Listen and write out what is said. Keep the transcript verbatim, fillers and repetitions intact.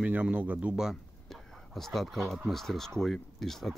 Меня много дуба, остатков от мастерской, от.